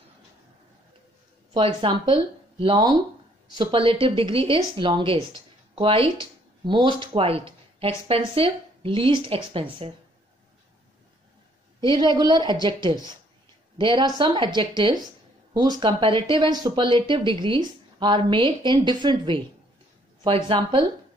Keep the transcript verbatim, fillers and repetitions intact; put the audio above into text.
For example, long, superlative degree is longest, quiet, most quiet, expensive, least expensive. Irregular adjectives. There are some adjectives whose comparative and superlative degrees are made in different way. For example,